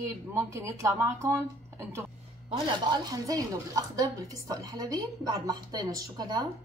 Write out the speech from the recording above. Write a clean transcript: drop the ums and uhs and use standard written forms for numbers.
ممكن يطلع معكم أنتم. وهلا بقى رح نزينه بالاخضر بالفستق الحلبي بعد ما حطينا الشوكولا.